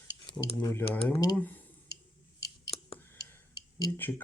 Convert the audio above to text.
Обнуляємо. І чекаємо.